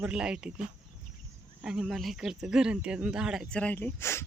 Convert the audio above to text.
Light येते आणि मला इकडचं घरन ते अजून झाडायचं राहिले.